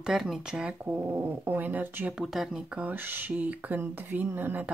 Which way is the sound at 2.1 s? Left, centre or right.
Centre.